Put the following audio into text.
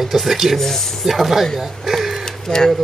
トスできるね。やばいね。なるほど。